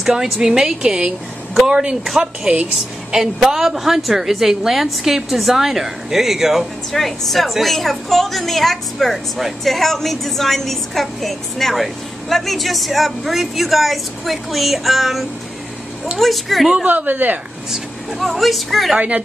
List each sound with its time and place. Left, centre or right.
0.0 s a woman's voice: centre
2.5 s a woman's voice: right
3.2 s a woman's voice: centre
16.8 s speech: right
18.2 s a woman's voice: centre
18.9 s a woman's voice: right